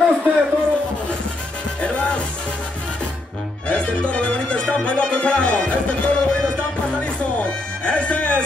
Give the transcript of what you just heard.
Este toro. Este toro de bonita estampa lo ha preparado. Este toro de bonita estampa está listo. Este es.